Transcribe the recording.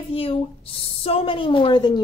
You so many more than you.